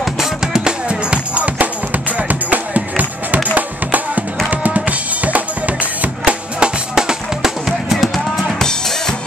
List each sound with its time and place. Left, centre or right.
0.0 s music: centre
0.8 s music: right
4.5 s drum: right; by 7.5 s centre
7.6 s music: centre
8.5 s drum kit: centre